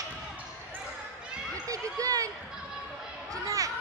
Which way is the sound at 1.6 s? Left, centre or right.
Right.